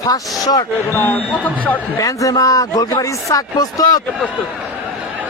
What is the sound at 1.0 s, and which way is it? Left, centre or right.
Speech, left.